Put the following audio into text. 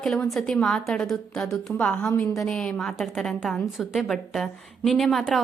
ಕೆಲವೊಂದು ಸತಿ ಮಾತಾಡೋದು ಅದು ತುಂಬ ಅಹಮಿಂದನೇ ಮಾತಾಡ್ತಾರೆ ಅಂತ ಅನಿಸುತ್ತೆ. ಬಟ್ ನಿನ್ನೆ ಮಾತ್ರ.